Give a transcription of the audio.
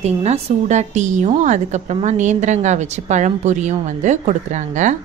பார்த்தீங்கன்னா சூடாக டீயும் அதுக்கப்புறமா நேந்திரங்காய் வச்சு பழம் பொரியும் வந்து கொடுக்குறாங்க.